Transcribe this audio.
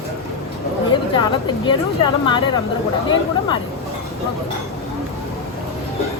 లేదు, చాలా తగ్గారు, చాలా మారారు అందరూ కూడా. నేను కూడా మారాను. ఓకే.